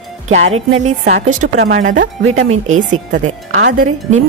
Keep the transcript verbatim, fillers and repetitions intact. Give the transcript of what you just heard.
ಕ್ಯಾರೆಟ್ನಲ್ಲಿ ಸಾಕಷ್ಟು ಪ್ರಮಾಣದ vitamin A ಸಿಗ್ತದೆ. ಆದರೆ ನಿಮ್ಗೆ.